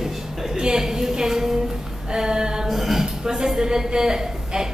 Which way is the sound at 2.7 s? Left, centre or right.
Centre.